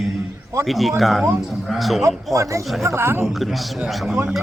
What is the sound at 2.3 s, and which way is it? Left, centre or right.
Speech, right.